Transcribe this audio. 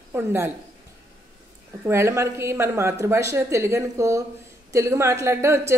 ఉండాలి. ఒకవేళ మనకి మన మాతృభాష తెలుగు అనుకో, తెలుగు మాట్లాడడం.